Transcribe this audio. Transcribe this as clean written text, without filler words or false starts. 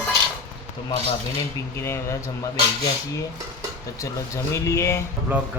તો મારા ભાભીને, પિંકીને બધા જમવા બેસી ગયા છીએ, તો ચલો જમી લઈએ. બ્લોગ.